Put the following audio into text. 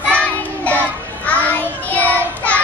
Thunder, I hear.